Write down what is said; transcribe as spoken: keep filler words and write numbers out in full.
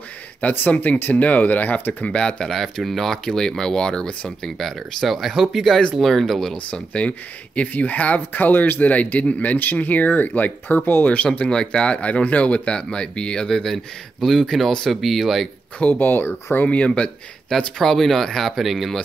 That's something to know, that I have to combat that. I have to inoculate my water with something better. So I hope you guys learned a little something. If you have colors that I didn't mention here, like purple or something like that, I don't know what that might be other than blue can also be like cobalt or chromium, but that's probably not happening unless